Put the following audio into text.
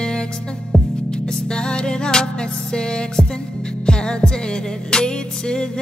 It started off at 16. How did it lead to